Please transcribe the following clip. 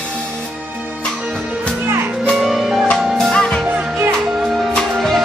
Chi è? Ale, chi è?